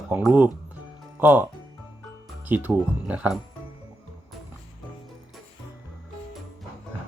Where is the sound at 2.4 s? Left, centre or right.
Centre.